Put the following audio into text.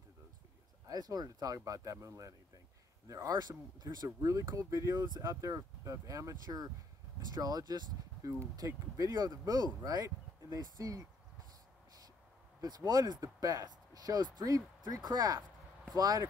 To those videos. I just wanted to talk about that moon landing thing. And there's some really cool videos out there of amateur astrologists who take video of the moon, right? And they see this one is the best. It shows three craft flying.